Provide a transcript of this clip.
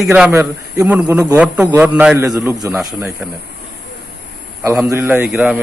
গ্রামের এমন কোনো ঘর তো ঘর নাই যে লোকজন আসে না এখানে। আলহামদুলিল্লাহ এই গ্রামে।